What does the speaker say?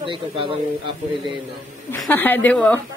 Ko parang Apo Elena. Di ba?